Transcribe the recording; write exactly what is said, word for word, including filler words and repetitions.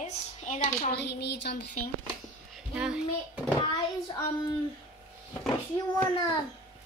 And that's all he needs on the thing. Now, guys, um, if you wanna.